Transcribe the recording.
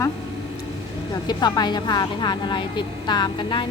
เดี๋ยวคลิปต่อไปจะพาไปทานอะไรติดตามกันได้